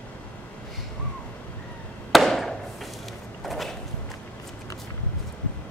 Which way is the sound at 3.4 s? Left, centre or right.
Centre.